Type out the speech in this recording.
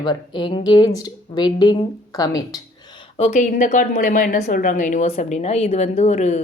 Engaged, wedding, commit. Okay, இந்த card மூலயமா என்ன சொல்கிறாங்க யூனிவர்ஸ் அப்படின்னா, இது வந்து ஒரு